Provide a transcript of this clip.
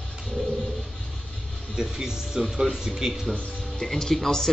Der fieseste und tollste Gegner. Der Endgegner aus